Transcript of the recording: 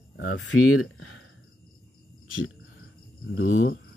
फिर दो।